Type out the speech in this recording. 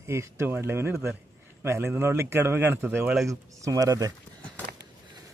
ಇಷ್ಟು ಮಾಡಲೆ ಮೀನು ಇಡ್ತಾರೆ. ಮೇಲಿಂದ ನೋಡ್ಲಿಕ್ಕೆ ಕಡಿಮೆ ಕಾಣ್ತದೆ, ಒಳಗೆ ಸುಮಾರದೆ.